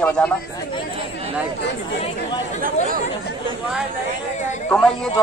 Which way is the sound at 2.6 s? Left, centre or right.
Right.